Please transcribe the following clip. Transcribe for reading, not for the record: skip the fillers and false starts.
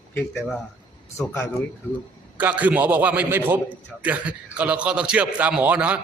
เพียงแต่ว่าประสบการณ์ตรงนี้คือ ก็คือหมอบอกว่าไม่พบ ครับ ก็เราก็ต้องเชื่อตามหมอเนาะ